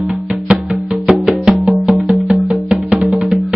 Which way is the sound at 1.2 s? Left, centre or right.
Centre.